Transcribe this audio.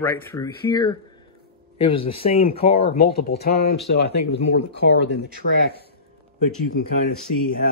Right through here. It was the same car multiple times, so I think it was more the car than the track, but you can kind of see how